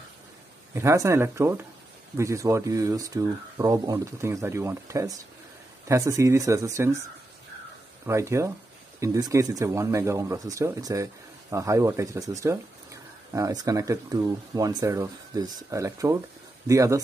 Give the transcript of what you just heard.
It has an electrode, which is what you use to probe onto the things that you want to test. It has a series resistance right here. In this case, it's a 1 megaohm resistor. It's a high voltage resistor. It's connected to one side of this electrode. The other